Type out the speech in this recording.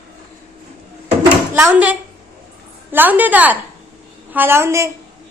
लावून दे, लावून दे दार. हा, लावून दे.